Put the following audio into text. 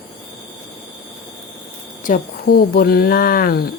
จับคู่บนล่าง